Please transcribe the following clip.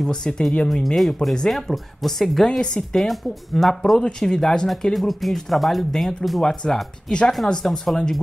Você teria no e-mail, por exemplo, você ganha esse tempo na produtividade naquele grupinho de trabalho dentro do WhatsApp. E já que nós estamos falando de